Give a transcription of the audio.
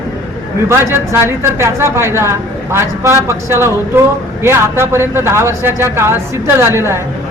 विभाजित झाली तर त्याचा फायदा भाजपा पक्षाला होतो, हे आतापर्यंत 10 वर्षाच्या काळात सिद्ध झालेलं आहे.